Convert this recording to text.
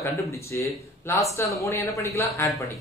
கண்டுபிடிச்சு லாஸ்டா அந்த மூணு என்ன பண்ணிக்கலாம், ஆட் பண்ணிக்கலாம்.